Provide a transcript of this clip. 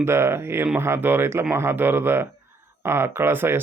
ಏನು ಮಹಾದ್ವಾರ ಐತಲ್ಲ, ಮಹಾದ್ವಾರದ ಆ ಕಳಸ.